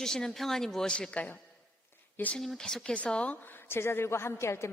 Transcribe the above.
주시는 평안이 무엇일까요? 예수님은 계속해서 제자들과 함께 할 때.